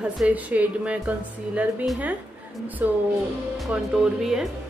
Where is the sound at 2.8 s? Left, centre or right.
Right.